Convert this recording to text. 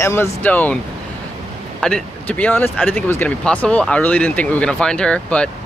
Emma Stone. To be honest, I didn't think it was going to be possible. I really didn't think we were going to find her, but